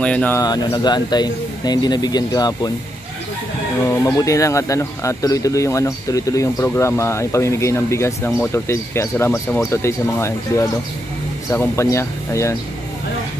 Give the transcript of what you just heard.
Ngayon na nag-aantay na hindi nabigyan kahapon. So, mabuti lang at tuloy-tuloy yung programa ay pamimigay ng bigas ng Motortrade. Kaya salamat sa Motortrade, sa mga empleyado sa kumpanya. Ayan.